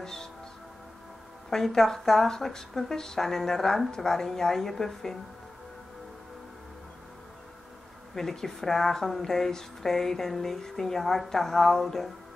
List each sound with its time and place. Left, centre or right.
0.0 s music: centre
1.5 s a woman's voice: centre
8.1 s a woman's voice: centre